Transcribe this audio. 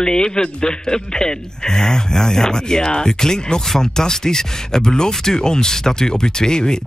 Levende ben. Ja. Maar u klinkt nog fantastisch. Belooft u ons dat u op uw